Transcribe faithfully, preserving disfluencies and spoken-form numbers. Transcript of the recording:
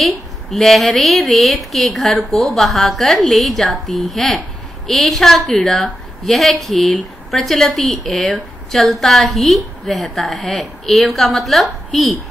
लहरें रेत के घर को बहाकर ले जाती हैं। एषा क्रीड़ा, यह खेल, प्रचलति एव, चलता ही रहता है। एव का मतलब ही।